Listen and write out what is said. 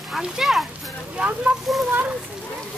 Amca, yazma pulu var mı sizde?